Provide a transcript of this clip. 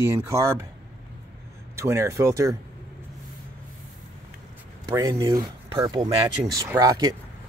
Carb, twin air filter, brand new purple matching sprocket.